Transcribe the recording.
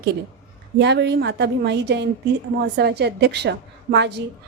केले. यावेळी माता भीमाई जयंती महोत्सवाचे अध्यक्ष माजी.